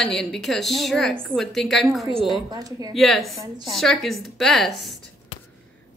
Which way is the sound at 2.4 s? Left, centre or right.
Centre.